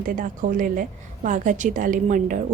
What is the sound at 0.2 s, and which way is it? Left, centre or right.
A woman's voice, right.